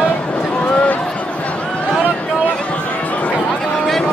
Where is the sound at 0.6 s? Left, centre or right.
Left.